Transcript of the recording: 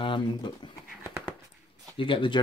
But you get the general.